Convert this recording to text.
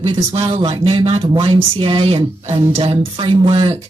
With as well, like Nomad and YMCA and Framework.